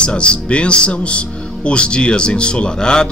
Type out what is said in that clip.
As bênçãos, os dias ensolarados.